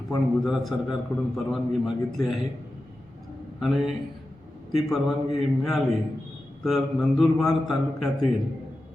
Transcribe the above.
आपण गुजरात सरकारकडून परवानगी मागितली आहे आणि ती परवानगी मिळाली तर नंदुरबार तालुक्यातील.